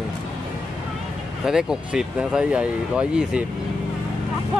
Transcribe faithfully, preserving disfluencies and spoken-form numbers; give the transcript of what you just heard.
ไซส์เล็กหกสิบนะไซส์ใหญ่ร้อยยี่สิบ